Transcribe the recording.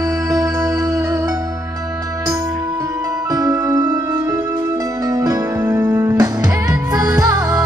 It's a long.